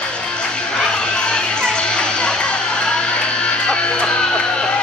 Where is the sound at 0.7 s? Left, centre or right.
Centre.